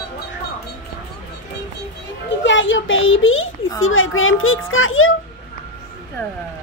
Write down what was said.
Is that your baby? You see what Graham Cake's got you?